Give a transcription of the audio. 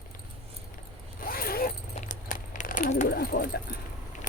అది కూడా కోట.